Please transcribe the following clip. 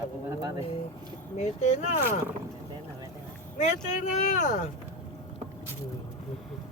Pare. Mete na. Mete na, mete na. Mete na.